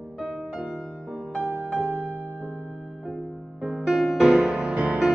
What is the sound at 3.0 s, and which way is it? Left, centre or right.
Music, centre.